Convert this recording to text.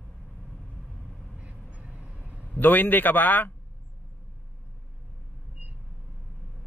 Duwende ka ba?